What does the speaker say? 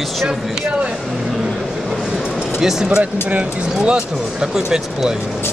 Тысячи рублей. Если брать, например, из Булатова, такой 5,5.